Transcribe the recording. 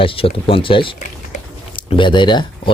450 বেদাইরা।